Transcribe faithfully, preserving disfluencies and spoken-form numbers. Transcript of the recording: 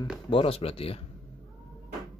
Boros berarti ya.